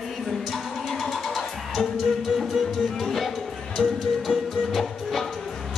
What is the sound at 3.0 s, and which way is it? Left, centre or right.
Music, centre.